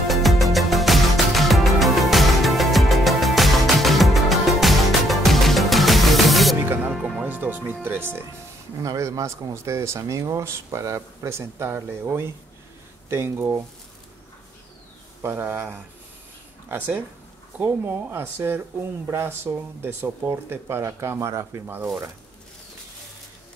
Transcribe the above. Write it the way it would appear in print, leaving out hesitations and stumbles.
Bienvenido a mi canal Como es 2013. Una vez más con ustedes, amigos, para presentarle hoy tengo para hacer cómo hacer un brazo de soporte para cámara filmadora.